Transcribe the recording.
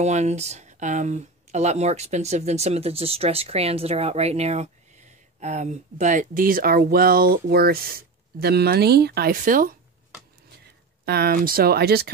Ones, a lot more expensive than some of the Distress crayons that are out right now. But these are well worth the money, I feel. So I just